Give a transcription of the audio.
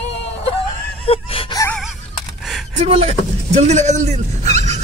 जल्दी लगा, जल्दी।